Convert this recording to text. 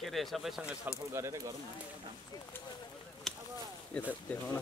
के अरे सबैसँग छलफल गरेरै गरौँ न। यता देखाउन।